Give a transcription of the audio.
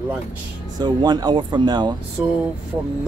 Lunch. So 1 hour from now. So from